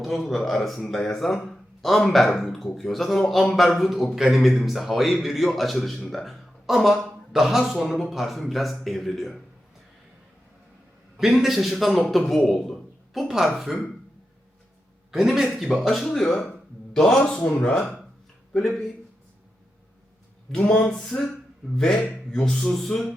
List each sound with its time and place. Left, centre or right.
0.0 s a man's voice: centre
11.2 s a man's voice: centre
15.1 s a man's voice: centre
18.5 s a man's voice: centre
20.5 s speech: centre